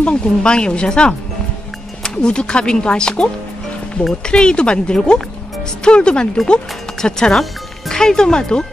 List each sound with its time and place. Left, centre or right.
0.0 s speech: left
4.3 s speech: centre